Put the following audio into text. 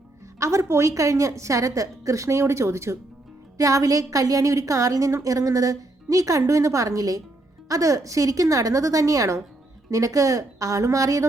അവർ പോയി കഴിഞ്ഞ് ശരത് കൃഷ്ണയോട് ചോദിച്ചു, രാവിലെ കല്യാണി ഒരു കാറിൽ നിന്നും ഇറങ്ങുന്നത് നീ കണ്ടു എന്ന് പറഞ്ഞില്ലേ? അത് ശരിക്കും നടന്നത് തന്നെയാണോ? നിനക്ക് ആളുമാറിയതോ?